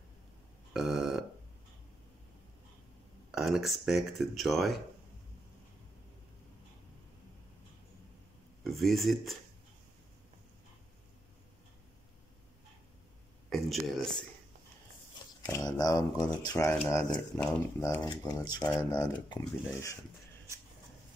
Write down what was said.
Unexpected joy, visit, and jealousy. Now I'm gonna try another. Now I'm gonna try another combination.